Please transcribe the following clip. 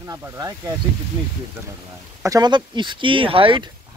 कितना बढ़ रहा है, कैसे कितनी स्पीड से बढ़ रहा है। अच्छा, मतलब इसकी हाइट।